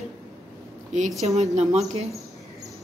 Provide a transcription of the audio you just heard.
1 चम्मच नमक है।